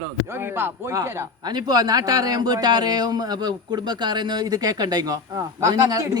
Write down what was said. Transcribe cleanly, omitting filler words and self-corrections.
യോഗി ബാ, പോയിട്ട് വരാം. അനിപ്പോ നാട്ടാരെയും വീട്ടാരെയും അപ്പൊ കുടുംബക്കാരെയും ഇത് കേക്കണ്ടെങ്കോ? അത് നിങ്ങൾ.